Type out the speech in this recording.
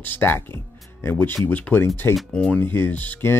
Stacking, in which he was putting tape on his skin.